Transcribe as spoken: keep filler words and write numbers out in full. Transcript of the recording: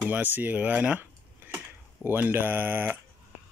Kumasi, Ghana, wanda.